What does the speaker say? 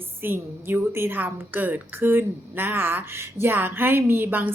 สิ่งยุติธรรมเกิดขึ้นนะคะ อยากให้มีบาง